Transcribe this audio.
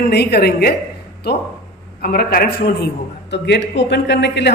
नहीं करेंगे तो हमारा करंट फ्लो नहीं होगा। तो गेट को ओपन करने के लिए।